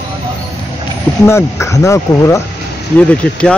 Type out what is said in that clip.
इतना घना कोहरा, ये देखिए क्या।